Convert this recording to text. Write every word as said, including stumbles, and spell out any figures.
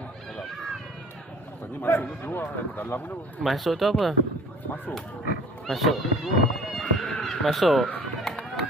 Dalam. Tanya masuk ke keluar, dalam tu. Masuk tu apa? Masuk. Masuk. Keluar. Masuk.